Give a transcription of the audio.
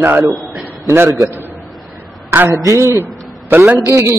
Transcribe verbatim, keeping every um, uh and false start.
Yanaalu hin argatu. Ahdii ballankii.